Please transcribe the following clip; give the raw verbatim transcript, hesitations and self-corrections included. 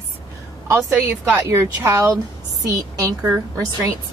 Also, you've got your child seat anchor restraints.